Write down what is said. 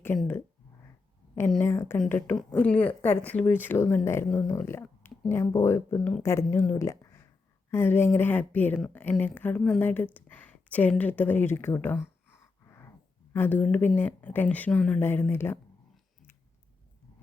ഉണ്ട്. എന്നെ കണ്ടിട്ടും വലിയ കരച്ചിൽ പിഴിച്ചിലൊന്നും ഉണ്ടായിരുന്നൊന്നുമില്ല. ഞാൻ പോയപ്പോഴൊന്നും കരഞ്ഞൊന്നുമില്ല. അവർ ഭയങ്കര ഹാപ്പിയായിരുന്നു. എന്നെക്കാളും നന്നായിട്ട് ചേട്ടന്റെ അടുത്ത് അവർ ഇരിക്കും കേട്ടോ. അതുകൊണ്ട് പിന്നെ ടെൻഷനൊന്നും ഉണ്ടായിരുന്നില്ല.